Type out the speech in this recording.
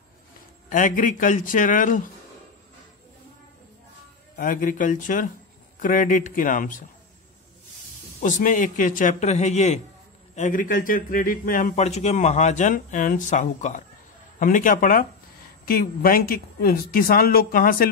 Agriculture credit के नाम से। उसमें एक चैप्टर है ये एग्रीकल्चर क्रेडिट में हम पढ़ चुके हैं महाजन एंड साहूकार। हमने क्या पढ़ा कि बैंक की किसान लोग कहां से।